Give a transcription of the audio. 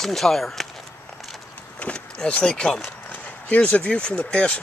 Tire as they come. Here's a view from the passenger.